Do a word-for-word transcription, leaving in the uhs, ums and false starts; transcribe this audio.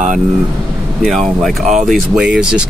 And, you know, like all these waves just